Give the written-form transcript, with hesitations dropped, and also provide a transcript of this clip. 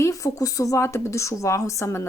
Фокусувати будеш увагу саме на